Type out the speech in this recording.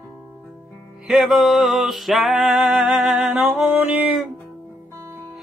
Ever shine on you.